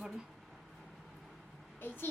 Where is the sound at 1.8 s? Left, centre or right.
Left.